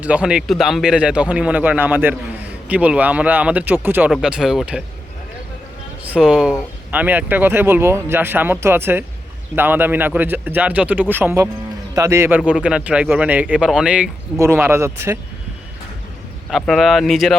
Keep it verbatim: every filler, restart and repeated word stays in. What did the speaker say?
যখন একটু দাম বেড়ে যায় তখনই মনে করেন আমাদের কি বলবো, আমরা আমাদের চক্ষু চড়ক গাছ হয়ে ওঠে। সো আমি একটা কথাই বলবো, যার সামর্থ্য আছে দামাদামি না করে যার যতটুকু সম্ভব তা দিয়ে এবার গরু কেনার ট্রাই করবেন। এবার অনেক গরু মারা যাচ্ছে, আপনারা নিজেরা।